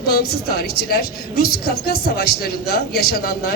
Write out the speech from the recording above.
Bağımsız tarihçiler Rus-Kafkas Savaşlarında yaşananlar.